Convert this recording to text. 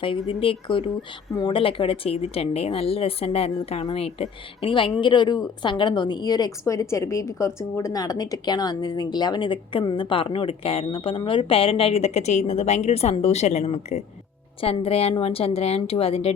5 ഇതിന്റെയൊക്കെ ഒരു മോഡലൊക്കെ ഇവിടെ ചെയ്തിട്ടുണ്ട്. നല്ല രസമുണ്ടായിരുന്നു കാണാനായിട്ട്. എനിക്ക് ഭയങ്കര ഒരു സങ്കടം തോന്നി, ഈ ഒരു എക്സ്പോയിൽ ചെറിയ ബേബി കുറച്ചും കൂടി നടന്നിട്ടൊക്കെയാണ് വന്നിരുന്നെങ്കിൽ അവൻ ഇതൊക്കെ നിന്ന് പറഞ്ഞു കൊടുക്കാമായിരുന്നു. അപ്പോൾ നമ്മളൊരു പേരന്റായിട്ട് ഇതൊക്കെ ചെയ്യുന്നത് ഭയങ്കര ഒരു സന്തോഷമല്ലേ നമുക്ക്. ചന്ദ്രയാൻ 1, ചന്ദ്രയാൻ 2 അതിന്റെ.